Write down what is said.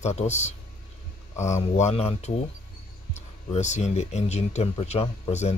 Status 1 and 2, we're seeing the engine temperature present.